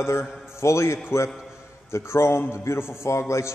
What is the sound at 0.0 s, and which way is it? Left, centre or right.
A man's voice, left.